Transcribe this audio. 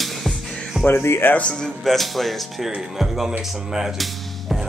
One of the absolute best players, period, man. We're going to make some magic. And